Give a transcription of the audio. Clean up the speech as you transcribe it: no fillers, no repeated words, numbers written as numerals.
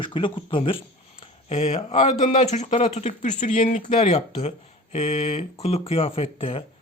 Coşkuyla kutlanır. Ardından çocuklar Atatürk bir sürü yenilikler yaptı. Kılık kıyafette.